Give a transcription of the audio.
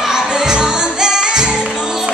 I bet on that.